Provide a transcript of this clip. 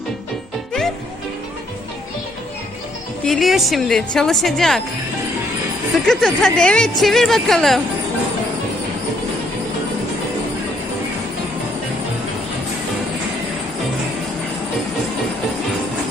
Geliyor şimdi, çalışacak. Sıkı tut hadi, evet, çevir bakalım.